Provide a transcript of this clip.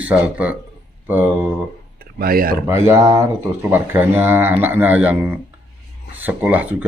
Bisa terbayar, terus keluarganya, anaknya yang sekolah juga.